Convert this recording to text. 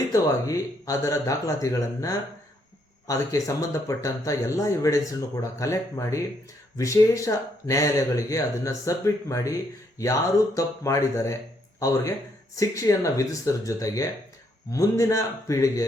ತ್ವರಿತವಾಗಿ ಅದರ ದಾಖಲಾತಿಗಳನ್ನು, ಅದಕ್ಕೆ ಸಂಬಂಧಪಟ್ಟಂಥ ಎಲ್ಲ ಎವಿಡೆನ್ಸನ್ನು ಕೂಡ ಕಲೆಕ್ಟ್ ಮಾಡಿ, ವಿಶೇಷ ನ್ಯಾಯಾಲಯಗಳಿಗೆ ಅದನ್ನು ಸಬ್ಮಿಟ್ ಮಾಡಿ, ಯಾರು ತಪ್ಪು ಮಾಡಿದ್ದಾರೆ ಅವ್ರಿಗೆ ಶಿಕ್ಷೆಯನ್ನು ವಿಧಿಸೋದ್ರ ಜೊತೆಗೆ ಮುಂದಿನ ಪೀಳಿಗೆ.